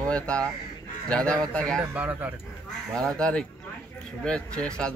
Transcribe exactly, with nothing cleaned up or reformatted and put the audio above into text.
होता ज़्यादा होता क्या? बारह तारीख। बारह तारीख सुबह छः सात।